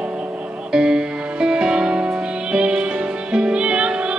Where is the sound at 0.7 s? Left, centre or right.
Centre.